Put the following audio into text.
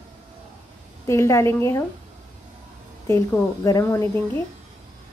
तेल डालेंगे हम, तेल को गर्म होने देंगे।